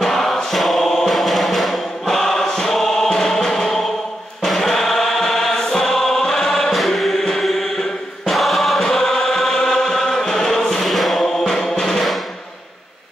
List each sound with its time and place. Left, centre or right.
0.0 s music: centre
8.3 s choir: centre
8.8 s chant: centre
9.4 s music: centre
10.9 s chant: centre
11.8 s music: centre